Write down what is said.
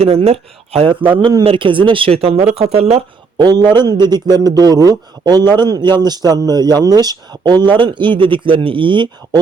Edinenler hayatlarının merkezine şeytanları katarlar. Onların dediklerini doğru, onların yanlışlarını yanlış, onların iyi dediklerini iyi,